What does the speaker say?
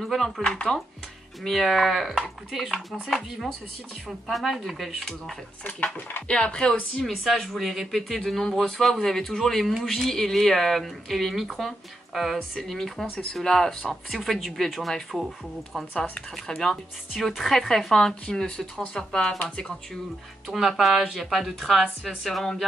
Nouvel emploi du temps. Mais écoutez, je vous conseille vivement ce site, ils font pas mal de belles choses en fait, c'est ça qui est cool. Et après aussi, mais ça je vous l'ai répété de nombreuses fois, vous avez toujours les Muji et les microns. Les microns c'est ceux-là, si vous faites du bullet journal, il faut vous prendre ça, c'est très très bien. Stylo très très fin qui ne se transfère pas, enfin tu sais quand tu tournes la page, il n'y a pas de traces, c'est vraiment bien.